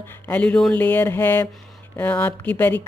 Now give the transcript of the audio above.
Aleurone layer है, आपकी।